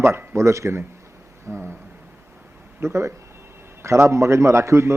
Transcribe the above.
બોલો જ કે નહીં? હા, જો કે ખરાબ મગજમાં રાખ્યું જ ન.